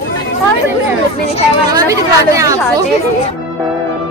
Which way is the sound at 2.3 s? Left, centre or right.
Centre.